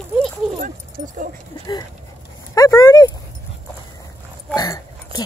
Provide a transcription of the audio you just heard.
Let's go. Hi, Birdie.